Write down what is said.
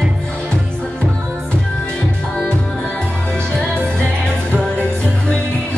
He's a monster. I wanna just dance, but it took me.